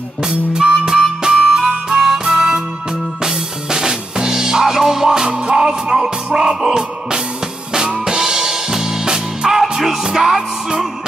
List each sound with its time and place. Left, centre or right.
0.2 s music: centre